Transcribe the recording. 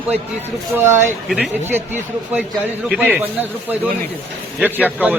रुपये, 30 रुपये. किती? 130 रुपये, 40 रुपये, किती? 50 रुपये, दोन. 151.